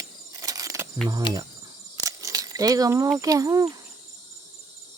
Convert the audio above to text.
Nó yom. Dev ko muaj kiag.